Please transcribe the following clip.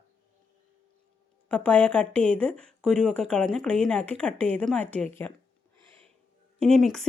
പപ്പായ cut ചെയ്ത് കുരുവൊക്കെ കളഞ്ഞ് ക്ലീനാക്കി കട്ട് ചെയ്ത് മാറ്റി വയ്ക്കാം. ഇനി മിക്സി.